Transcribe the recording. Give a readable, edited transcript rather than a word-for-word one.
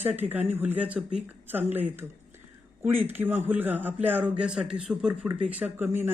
अशा ठिकाणी हुलग्याचं पीक चांगलं येतं. कुळीत किंवा हुलगा आपल्या आरोग्यासाठी सुपरफूडपेक्षा कमी नाही.